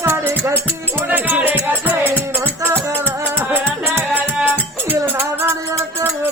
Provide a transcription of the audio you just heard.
కాడి కత్తి నేనంటా కదా. ఇలా నాదాని.